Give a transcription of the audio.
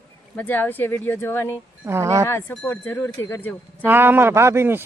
મજા આવશે વિડીયો જોવાની. અને હા, સપોર્ટ જરૂરથી કરજો. હા, અમારા ભાભીની.